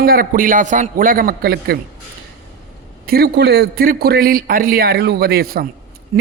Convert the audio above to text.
ஓங்காரக்குடிலாசான் உலக மக்களுக்கு திருக்குறளில் அருளிய அருள் உபதேசம்.